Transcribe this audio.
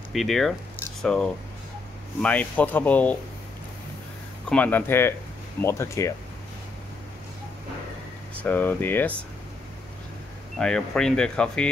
Video. So my portable Comandante motor kit. So this, I print the coffee.